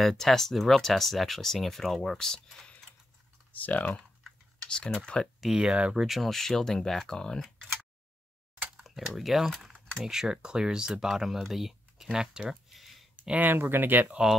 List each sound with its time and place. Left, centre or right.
0.0 s speech: centre
3.5 s speech: left
4.6 s speech: centre
5.6 s speech: right
5.9 s speech: centre
6.3 s speech: centre
8.8 s speech: centre
10.0 s speech: centre
12.6 s a sound: centre
13.4 s speech: right